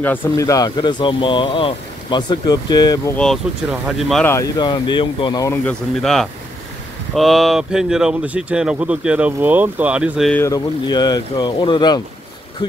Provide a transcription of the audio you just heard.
같습니다. 그래서 뭐 마스크 업체 보고 수출을 하지 마라 이런 내용도 나오는 것 같습니다. 팬 여러분들, 시청자 구독자 여러분, 또 아리스 여러분, 예, 오늘은.